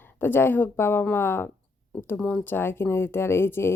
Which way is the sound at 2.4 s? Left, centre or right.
Left.